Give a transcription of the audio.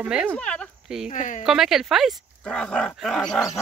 Meu? Fica. É. Como é que ele faz?